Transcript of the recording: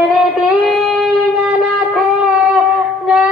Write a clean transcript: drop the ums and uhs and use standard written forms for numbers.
Nganaku.